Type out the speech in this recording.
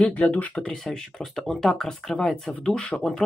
Гель для душа потрясающий просто. Он так раскрывается в душе, он просто.